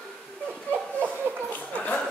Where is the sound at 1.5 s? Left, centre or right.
Left.